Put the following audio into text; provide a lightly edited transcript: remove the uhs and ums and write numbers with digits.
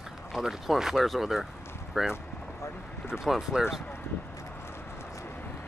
Oh, they're deploying flares over there, Graham. Pardon? They're deploying flares.